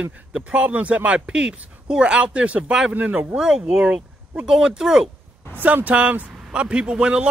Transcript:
The problems that my peeps who are out there surviving in the real world were going through. Sometimes my people went along.